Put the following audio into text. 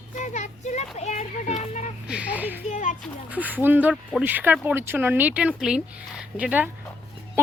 যাচ্ছিলাম এয়ারপোর্টে, আমরা ওদিক দিয়ে গেছিলাম। খুব সুন্দর, পরিষ্কার পরিচ্ছন্ন, neat and clean, যেটা।